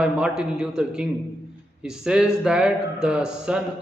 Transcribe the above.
Martin Luther King. He says that the sun